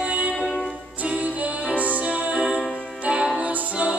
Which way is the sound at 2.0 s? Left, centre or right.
Right.